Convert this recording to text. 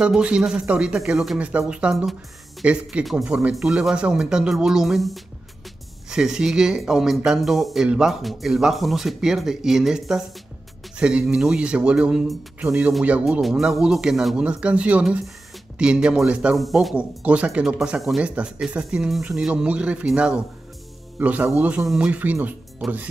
Estas bocinas hasta ahorita, que es lo que me está gustando, es que conforme tú le vas aumentando el volumen, se sigue aumentando el bajo, el bajo no se pierde, y en estas se disminuye y se vuelve un sonido muy agudo, un agudo que en algunas canciones tiende a molestar un poco, cosa que no pasa con estas. Estas tienen un sonido muy refinado, los agudos son muy finos, por decir.